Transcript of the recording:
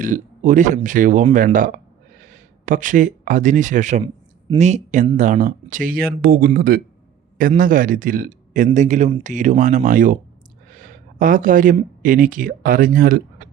ഒരു സംശയവും വേണ്ട. പക്ഷേ അതിനുശേഷം നീ എന്താണ് ചെയ്യാൻ പോകുന്നത് എന്ന കാര്യത്തിൽ എന്തെങ്കിലും തീരുമാനമായോ? ആ കാര്യം എനിക്ക് അറിഞ്ഞാൽ.